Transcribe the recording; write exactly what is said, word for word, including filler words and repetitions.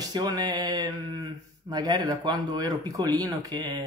Questione magari da quando ero piccolino che